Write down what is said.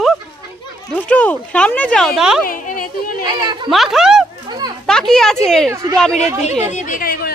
দুষ্টু, সামনে যাও, দাও, মাখাও। তাকিয়ে আছে শুধু আবিরের দিকে।